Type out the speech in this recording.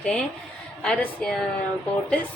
அரிசி போட்டு.